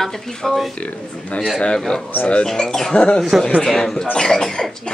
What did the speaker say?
The people. Dude, nice tablet, son. Nice tablet, son.